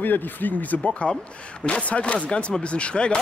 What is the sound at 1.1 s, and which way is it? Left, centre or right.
Speech, left.